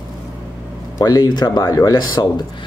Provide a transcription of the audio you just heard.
Olha aí o trabalho, olha a solda.